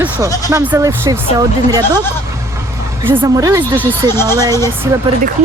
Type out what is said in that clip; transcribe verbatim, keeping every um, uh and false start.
Ну що, нам залишився один рядок. Вже заморились дуже сильно, але я сіла передихнути.